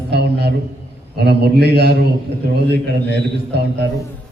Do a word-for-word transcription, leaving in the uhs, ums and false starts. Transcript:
ఉన్నారు. మన మురళీ గారు ప్రతిరోజు ఇక్కడ నేర్పిస్తూ ఉంటారు.